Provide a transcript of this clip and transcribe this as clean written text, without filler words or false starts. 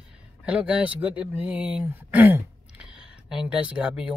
Hello guys, good evening. Ayun guys, grabe yung